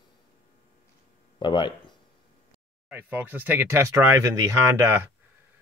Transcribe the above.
Bye-bye. All right, folks, let's take a test drive in the Honda.